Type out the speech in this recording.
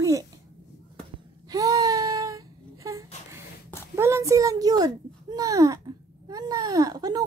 Ha. Balanse lang yun. Na. Ana, kano.